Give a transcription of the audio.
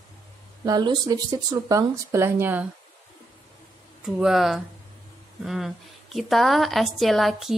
Lalu slip stitch lubang sebelahnya 2. Kita SC lagi.